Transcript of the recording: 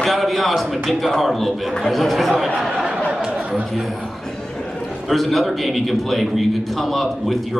Gotta be honest, my dick got hard a little bit. I was like, fuck yeah. There's another game you can play where you could come up with your